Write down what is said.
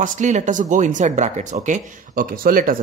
Firstly, let us go inside brackets. Okay, so let us